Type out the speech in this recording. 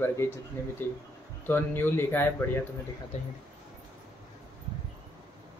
भर गई जितनी भी थी। तो न्यू लिखा है, बढ़िया, तुम्हें दिखाते हैं।